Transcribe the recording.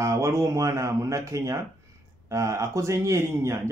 Waliwo omwana Munnakenya akoze nnyo erinnya.